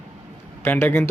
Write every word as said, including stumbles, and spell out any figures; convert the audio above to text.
ফ্যানটা কিন্তু।